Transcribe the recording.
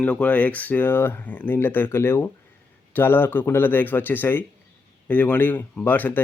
దీనిలో కూడా ఎగ్స్ దీనిలో అయితే లేవు. చాలా వరకు కుండలో అయితే ఎగ్స్ వచ్చేసాయి. ఇదిగోండి బర్డ్స్ అయితే.